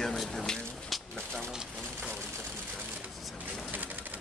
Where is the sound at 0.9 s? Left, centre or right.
Centre.